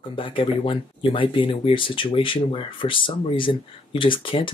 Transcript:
Welcome back everyone. You might be in a weird situation where for some reason you just can't